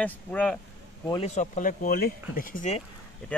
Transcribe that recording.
পূৰা কুঁৱলী, চবফালে কুঁৱলী দেখিছে। এতিয়া।